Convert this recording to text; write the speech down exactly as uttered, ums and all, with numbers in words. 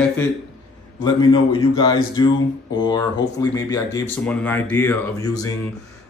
Method. Let me know what you guys do, or hopefully maybe I gave someone an idea of using.